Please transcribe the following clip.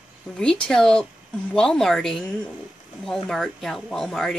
Retail Walmarting.